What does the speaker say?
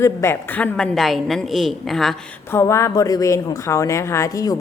แบบขั้นบันไดนั่นเองนะคะ เพราะว่าบริเวณของเขานะคะที่อยู่